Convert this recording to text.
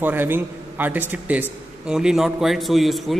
For having artistic taste, only not quite so useful.